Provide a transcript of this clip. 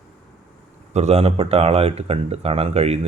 പ്രധാനപ്പെട്ട ആളായിട്ട് കാണാൻ കഴിയുന്നില്ല.